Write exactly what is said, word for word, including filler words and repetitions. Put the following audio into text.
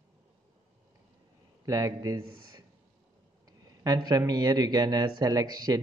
like this. And from here you can uh, select schedule.